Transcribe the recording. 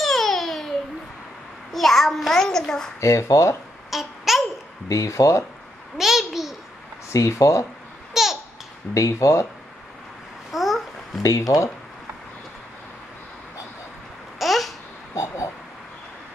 Yeah, mango. A for apple. B for baby. C for cat. D for O. D for Eh.